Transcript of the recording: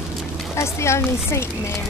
That's the only seat near.